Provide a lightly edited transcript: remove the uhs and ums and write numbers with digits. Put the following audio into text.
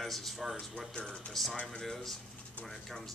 As far as what their assignment is when it comes.